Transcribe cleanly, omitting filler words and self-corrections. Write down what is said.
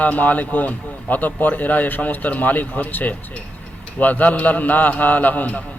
মালিকুন, অতঃপর এরা এ সমস্তের মালিক হচ্ছে। ওয়াযাল্লালনাহা লাহুম।